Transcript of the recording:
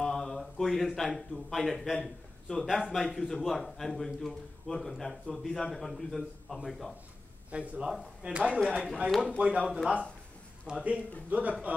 coherence time to finite value. So that's my future work. I'm going to work on that. So these are the conclusions of my talk. Thanks a lot. And by the way, I want to point out the last thing. Though the